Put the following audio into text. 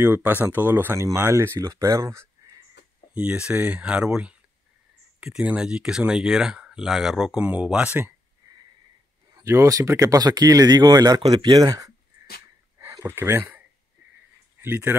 Y pasan todos los animales y los perros. Y ese árbol que tienen allí, que es una higuera, la agarró como base. Yo siempre que paso aquí le digo el arco de piedra, porque vean, literal.